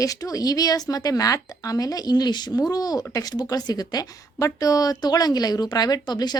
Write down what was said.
ಎಷ್ಟು EVS ಮತ್ತು math, ಆಮೇಲೆ ಇಂಗ್ಲೀಷ್ ಮೂರು ಟೆಕ್ಸ್ಟ್ ಬುಕ್ಗಳು ಸಿಗುತ್ತೆ. ಬಟ್ ತೊಗೊಳಂಗಿಲ್ಲ ಇವರು ಪ್ರೈವೇಟ್ ಪಬ್ಲಿಷರ್ಸ್.